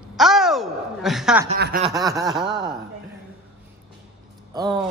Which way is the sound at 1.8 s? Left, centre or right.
Centre.